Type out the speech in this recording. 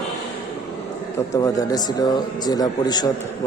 তত্ত্বাবধানে ছিল জেলা পরিষদ।